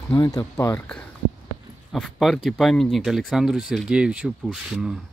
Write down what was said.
Ну, это парк. А в парке памятник Александру Сергеевичу Пушкину.